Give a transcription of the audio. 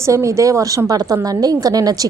Same ఇదే వర్షం పడుతుందండి. ఇంకా నేను.